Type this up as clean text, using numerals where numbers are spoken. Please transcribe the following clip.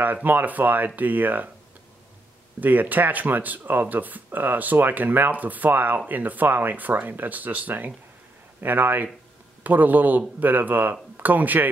I've modified the attachments of the so I can mount the file in the filing frame. That's this thing. And I put a little bit of a cone shape.